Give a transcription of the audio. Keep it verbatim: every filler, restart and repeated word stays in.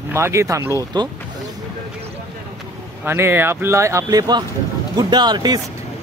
मागे थांबलो होतो. आणि आपला आपले पा बुड्ढा आर्टिस्ट.